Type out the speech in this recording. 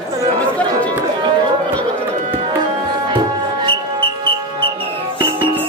నమస్కరించి.